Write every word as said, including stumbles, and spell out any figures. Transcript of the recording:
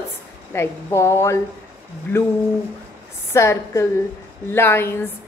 Like ball, blue, circle, lines.